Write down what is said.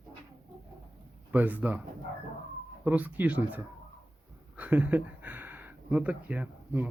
Пизда. Розкішниця. Ну таке. Ну.